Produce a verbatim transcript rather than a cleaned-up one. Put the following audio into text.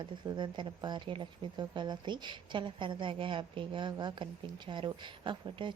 మధుసూదన్ తన భార్య లక్ష్మితో కలిసి చాలా సరదాగా హ్యాపీగా కనిపించారు. ఆ ఫోటో.